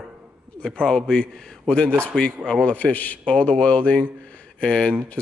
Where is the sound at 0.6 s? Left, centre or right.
Centre.